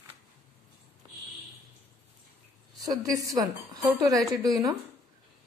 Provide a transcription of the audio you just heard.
So this one, how to write it, do you know?